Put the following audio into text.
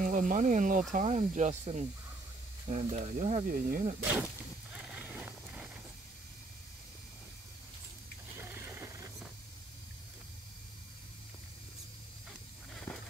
A little money and a little time, Justin, and you'll have your unit, buddy.